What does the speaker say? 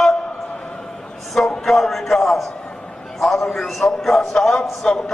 सबका विकास. ಆದ್ರೆ ನೀವು ಸಬ್ಕಾ ಸಾಥ್, ಸಬ್ಕಾ.